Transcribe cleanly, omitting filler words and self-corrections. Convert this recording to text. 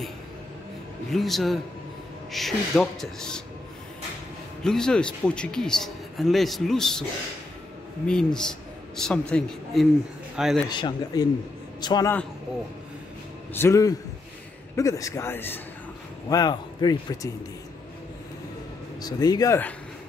Luso Shoe Doctors. Luso is Portuguese, unless Luso means something in either Shanga, in Tswana or Zulu. Look at this, guys. Wow, very pretty indeed. So there you go.